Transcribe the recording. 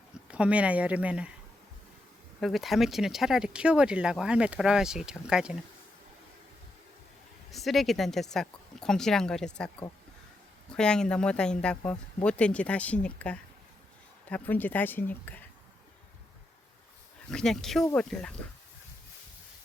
봄에나 여름에나. 여기 다미치는 차라리 키워버리려고 할매 돌아가시기 전까지는. 쓰레기 던졌었고 공실한 거렸었고 고양이 넘어다닌다고 못된 짓 하시니까 나쁜 짓 하시니까 그냥 키워버리려고.